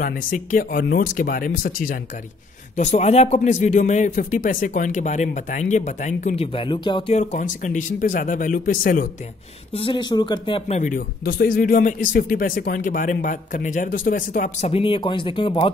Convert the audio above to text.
पुराने सिक्के और नोट्स के बारे में सच्ची जानकारी। दोस्तों आज आपको अपने इस वीडियो में 50 पैसे कॉइन के बारे में बताएंगे कि उनकी वैल्यू क्या होती है और कौन सी कंडीशन पे ज़्यादा वैल्यू पे सेल होते हैं। दोस्तों चलिए शुरू करते हैं अपना वीडियो। दोस्तों इस वीडियो में इस 50 पैसे कॉइन के बारे में बात करने जा रहे हैं। दोस्तों वैसे तो आप सभी ने ये कॉइन्स देखे होंगे, बहुत।